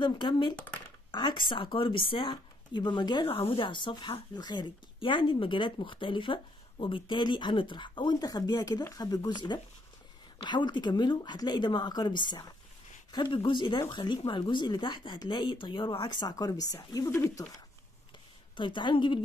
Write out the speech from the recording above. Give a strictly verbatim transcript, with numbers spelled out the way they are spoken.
ده مكمل عكس عقارب الساعة، يبقى مجاله عمودي على الصفحة للخارج، يعني المجالات مختلفة وبالتالي هنطرح. أو أنت خبيها كده، خبي الجزء ده وحاول تكمله، هتلاقي ده مع عقارب الساعة. خبي الجزء ده وخليك مع الجزء اللي تحت، هتلاقي تياره عكس عقارب الساعة، يبقى ده بيطرح. طيب تعالى نجيب.